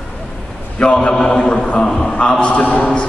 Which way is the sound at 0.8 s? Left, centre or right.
Left.